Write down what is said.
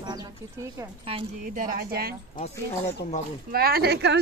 बाकी ठीक है? हाँ जी, इधर आ जाएं। अस्सलाम वालेकुम भाभी। वालेकुम।